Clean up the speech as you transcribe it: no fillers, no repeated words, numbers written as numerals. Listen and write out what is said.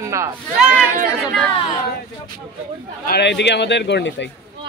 আর এইদিকে আমাদের গৌরনিতাই।